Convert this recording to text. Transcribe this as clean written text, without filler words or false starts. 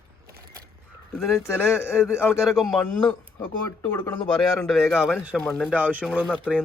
ഇതിന് ചില ആൾക്കാരൊക്കെ മണ്ണ് ഒക്കെ ഇട്ട് കൊടുക്കണമെന്ന് പറയാറുണ്ട് വേഗം ആവാൻ. പക്ഷെ മണ്ണിന്റെ ആവശ്യങ്ങളൊന്നും അത്രയും.